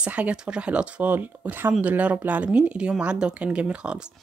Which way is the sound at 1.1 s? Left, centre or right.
Right.